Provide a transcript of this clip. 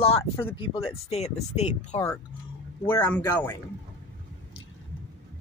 Lot for the people that stay at the state park where I'm going.